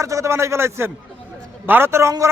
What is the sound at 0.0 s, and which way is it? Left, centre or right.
A man's voice, right.